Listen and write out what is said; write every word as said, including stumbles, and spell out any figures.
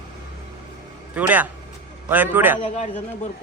पिवड्या, ओय पिवड्या. माझ्या गाडीचा नंबर.